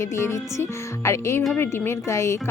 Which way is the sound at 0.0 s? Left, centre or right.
Left.